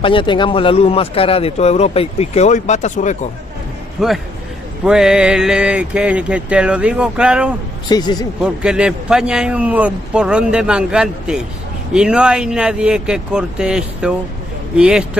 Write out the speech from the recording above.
España tengamos la luz más cara de toda Europa y que hoy bata su récord. Pues que te lo digo claro. Sí. Porque en España hay un porrón de mangantes y no hay nadie que corte esto, y esto.